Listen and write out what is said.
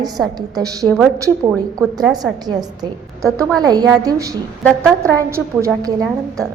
साठी तर शेवटची पोळी कुत्र्यासाठी असते. तर तुम्हाला या दिवशी दत्तात्रयांची पूजा केल्यानंतर.